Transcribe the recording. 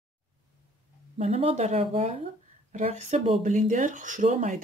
Мана мо дар аввал арахиса бо блендер хушрӯ майда.